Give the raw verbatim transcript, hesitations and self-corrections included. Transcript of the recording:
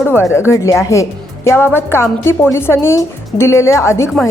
रोडवर घडले आहे. याबाबत कामती पोलिसांनी दिलेल्या अधिक माहिती.